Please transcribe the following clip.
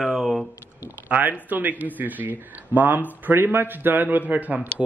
So I'm still making sushi. Mom's pretty much done with her tempura.